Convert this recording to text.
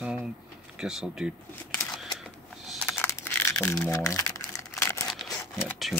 I guess I'll do some more. Got two.